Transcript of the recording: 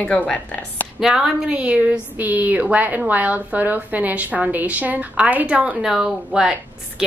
Go wet this. Now I'm gonna use the Wet n Wild Photo Finish Foundation. I don't know what skin